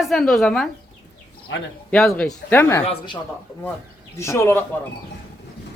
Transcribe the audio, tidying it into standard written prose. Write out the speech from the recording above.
Sen de o zaman. Aynen. Yaz kış değil mi? Yaz kış adam var. Dişi olarak var ama.